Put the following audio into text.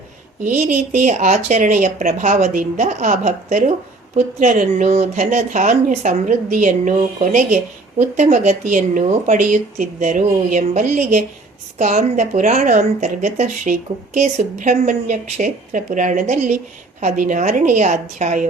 ಈ ರೀತಿಯ ಆಚರಣೆಯ ಪ್ರಭಾವದಿಂದ ಆ ಭಕ್ತರು ಪುತ್ರರನ್ನು, ಧನಧಾನ್ಯ ಸಮೃದ್ಧಿಯನ್ನು, ಕೊನೆಗೆ ಉತ್ತಮ ಗತಿಯನ್ನು ಪಡೆಯುತ್ತಿದ್ದರು ಎಂಬಲ್ಲಿಗೆ ಸ್ಕಾಂದ ಪುರಾಣಾಂತರ್ಗತ ಶ್ರೀ ಕುಕ್ಕೆ ಸುಬ್ರಹ್ಮಣ್ಯ ಕ್ಷೇತ್ರ ಪುರಾಣದಲ್ಲಿ 16ನೆಯ ಅಧ್ಯಾಯ.